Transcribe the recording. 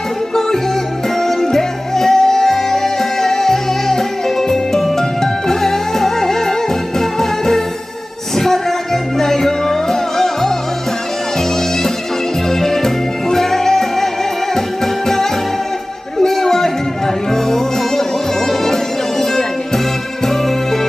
알고 있는데 왜 나를 사랑했나요? 왜 나를 미워했나요?